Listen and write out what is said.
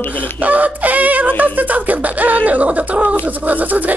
But